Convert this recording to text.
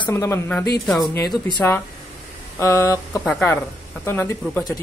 Teman-teman, nanti daunnya itu bisa kebakar atau nanti berubah jadi